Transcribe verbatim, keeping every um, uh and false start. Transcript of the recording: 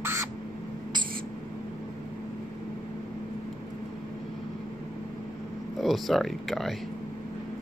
Oh, sorry, guy.